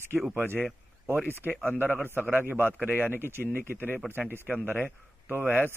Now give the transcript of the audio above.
इसकी उपज है। और इसके अंदर अगर सकरा की बात करें, यानी कि चीनी कितने परसेंट इसके अंदर है, तो वह।